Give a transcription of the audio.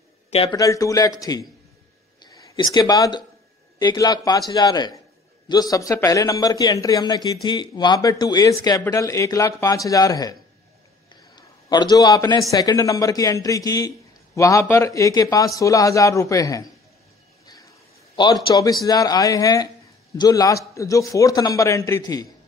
Capital 2 lakh थी। इसके बाद 1,05,000 है। जो सबसे पहले नंबर की एंट्री हमने की थी वहां पे to as capital 1,05,000 है और जो आपने सेकंड नंबर की एंट्री की वहां पर ए के पास 16,000 रुपए हैं और 24,000 आए हैं। जो fourth number entry थी।